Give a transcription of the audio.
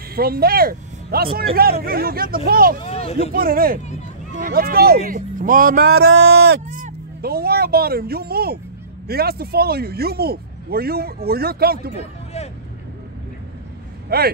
From there, that's all you gotta do. You get the ball, you put it in. Let's go. Come on, Maddox. Don't worry about him. You move. He has to follow you. You move where you're comfortable. Hey.